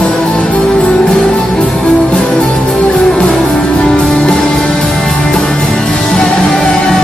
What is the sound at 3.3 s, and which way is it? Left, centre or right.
Music, left.